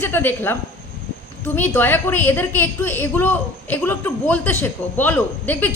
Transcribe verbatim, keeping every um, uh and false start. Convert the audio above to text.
যেটা দেখলাম, তুমি দয়া করে এদেরকে একটু এগুলো এগুলো একটু বলতে শেখো, বলো, দেখবে।